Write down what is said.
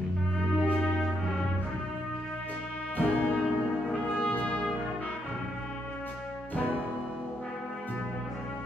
(no speech)